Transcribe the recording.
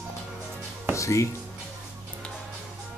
See?